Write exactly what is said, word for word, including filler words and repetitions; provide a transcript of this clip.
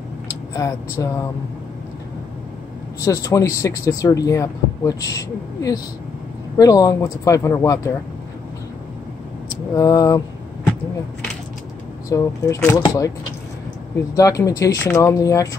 At um, it says twenty-six to thirty amp, which is right along with the five hundred watt there. Uh, yeah. So there's what it looks like. There's documentation on the actual.